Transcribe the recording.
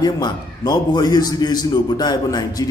Ma na ọ bụghị ihe ziri ezi n'obodo anyị bụ Naijiria.